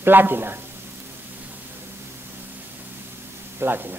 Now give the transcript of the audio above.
Πλάτινα. Πλάτινα.